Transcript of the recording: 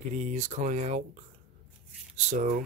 Chickadees coming out. So.